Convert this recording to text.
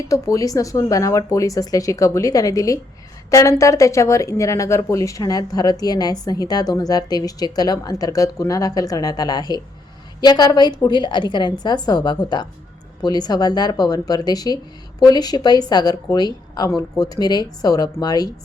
तो पोलीस नसून बनावट पोलीस असल्याची कबुली त्याने दिली. त्यानंतर त्याच्यावर इंदिरानगर पोलीस ठाण्यात भारतीय न्याय संहिता 2023चे कलम अंतर्गत गुन्हा दाखल करण्यात आला आहे. या कारवाईत पुढील अधिकाऱ्यांचा सहभाग होता. पोलीस हवालदार पवन परदेशी, पोलीस शिपाई सागर कोळी, अमोल कोथमिरे, सौरभ माळी.